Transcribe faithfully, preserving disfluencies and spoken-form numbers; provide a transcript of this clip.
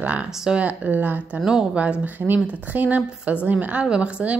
הסויה לתנור, ואז מכינים את הטחינה, מפזרים מעל ומחזירים.